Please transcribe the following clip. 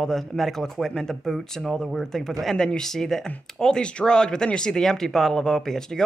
the medical equipment, the boots and all the weird things. And then you see that all these drugs, but then you see the empty bottle of opiates. You go,